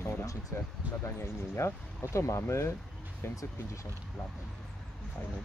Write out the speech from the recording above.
Rocznicę nadania imienia, no to mamy 550 lat. Fajną.